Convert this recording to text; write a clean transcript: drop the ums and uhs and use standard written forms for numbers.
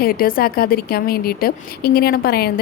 Haters ആക്കാതിരിക്കാൻ വേണ്ടിയിട്ട് ഇങ്ങനെയാണ് പറയുന്നത്.